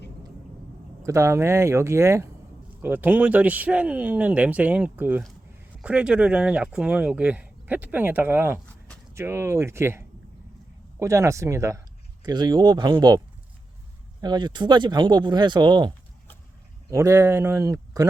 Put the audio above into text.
그 다음에 여기에 그 동물들이 싫어하는 냄새인 그 크레졸이라는 약품을 여기 페트병에다가 쭉 이렇게 꽂아 놨습니다. 그래서 요 방법 해가지고 두 가지 방법으로 해서 올해는.